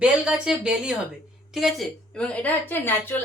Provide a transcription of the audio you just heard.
Bell গাছে বেলই হবে, ঠিক আছে? এবং এটা হচ্ছে ন্যাচারাল।